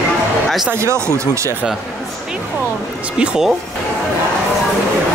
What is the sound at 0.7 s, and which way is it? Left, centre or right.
Speech, right.